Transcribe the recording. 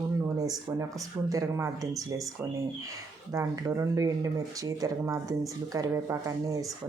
నూనె వేసుకొని ఒక స్పూన్ తిరగమాత దినుసులు వేసుకొని దాంట్లో 2 ఎండుమిర్చి, తిరగమాత దినుసులు, కరివేపాకు అన్నీ వేసుకొని.